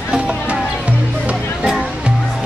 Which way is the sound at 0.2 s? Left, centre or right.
Right.